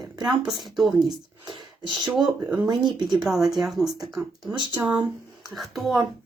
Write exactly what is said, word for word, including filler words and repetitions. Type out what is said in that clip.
Прям послідовність, що мені підібрала діагностика. Тому що хто